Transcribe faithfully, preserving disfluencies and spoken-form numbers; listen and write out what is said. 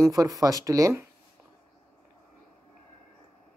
For first lane.